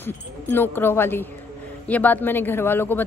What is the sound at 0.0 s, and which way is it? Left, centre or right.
Speech, centre.